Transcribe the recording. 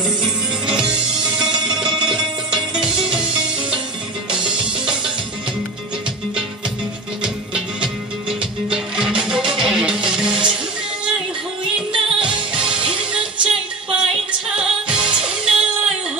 छुनलाई होइन, हेर्न चाहिँ पाइन्छ, छुनलाई।